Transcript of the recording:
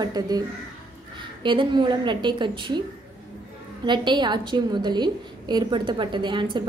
பட்டது? எதன் மூலம் இரட்டை ஆட்சி முதலில் ஏற்படுத்தப்பட்டது? ஆன்சர்.